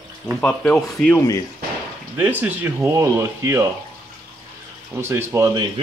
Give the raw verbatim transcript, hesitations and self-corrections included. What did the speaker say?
Um papel filme desses de rolo aqui, ó. Como vocês podem ver.